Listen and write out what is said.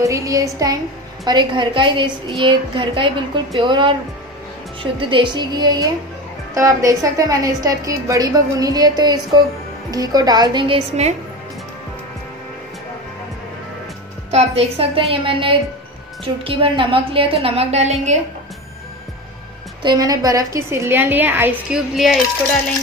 लिए इस टाइम। और ये घर का ही बिल्कुल प्योर और शुद्ध देसी घी है ये। तो आप देख सकते हैं मैंने इस टाइप की बड़ी भगोनी ली है, तो इसको घी को डाल देंगे इसमें। तो आप देख सकते हैं ये मैंने चुटकी भर नमक लिया, तो नमक डालेंगे। तो ये मैंने बर्फ़ की सिल्लियाँ ली हैं, आइस क्यूब लिया, इसको डालेंगे।